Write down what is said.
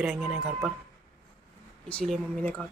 रहेंगे नहीं घर पर, इसीलिए मम्मी ने कहा।